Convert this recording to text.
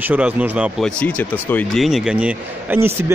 Еще раз нужно оплатить, это стоит денег, они себя.